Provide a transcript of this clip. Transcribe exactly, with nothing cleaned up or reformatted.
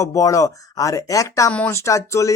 বড়। আর একটা মনস্টার চলে।